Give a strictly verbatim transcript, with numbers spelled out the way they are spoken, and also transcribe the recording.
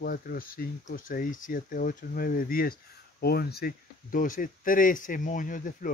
cuatro, cinco, seis, siete, ocho, nueve, diez, once, doce, trece moños de flores.